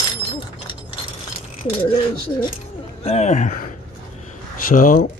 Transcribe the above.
There it is. There. So